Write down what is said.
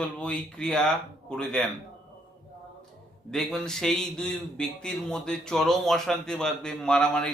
বলবো এই ক্রিয়া করে দেন, দেখবেন সেই দুই ব্যক্তির মধ্যে চরম অশান্তি বাঁধবে, মারামারি।